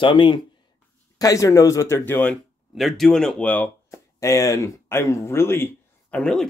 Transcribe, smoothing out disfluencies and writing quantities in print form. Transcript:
So, I mean, Kizer knows what they're doing. They're doing it well. And I'm really